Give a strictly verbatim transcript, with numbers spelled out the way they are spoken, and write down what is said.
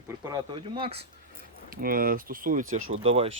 Препарату Адюмакс е, стосується, що давай.